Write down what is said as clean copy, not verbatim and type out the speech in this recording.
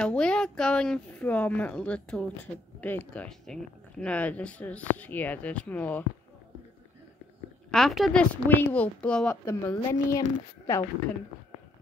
We are going from little to big, I think. No, this is, yeah, there's more. After this, we will blow up the Millennium Falcon.